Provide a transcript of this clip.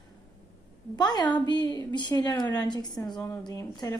Bayağı bir şeyler öğreneceksiniz, onu diyeyim.